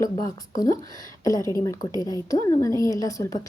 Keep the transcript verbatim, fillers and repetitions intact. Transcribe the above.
ಬಾಕ್ಸ್ಗೂ ಎಲ್ಲ ರೆಡಿ ಮಾಡಿಕೊಟ್ಟಿದ್ದಾಯಿತು. ನಮ್ಮ ಮನೆ ಎಲ್ಲ ಸ್ವಲ್ಪ.